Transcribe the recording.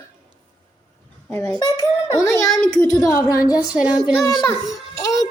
Evet. Bakalım. Ona yani kötü davranacağız falan filan işte. Bak.